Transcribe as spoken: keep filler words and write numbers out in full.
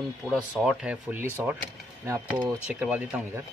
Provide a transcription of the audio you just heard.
पूरा शॉर्ट है, fully short. मैं आपको चेक करवा देता हूँ इधर।